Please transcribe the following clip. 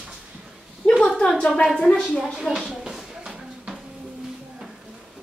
Nyugodtan csak, Bence, ne siess, lassan.